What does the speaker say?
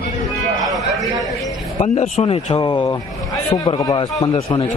1506 super કપાસ 1506.